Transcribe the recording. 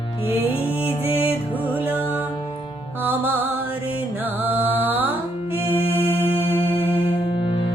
এই যে ধুলা আমার নাকে।